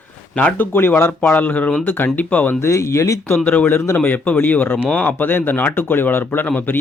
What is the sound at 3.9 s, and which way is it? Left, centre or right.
Speech, left.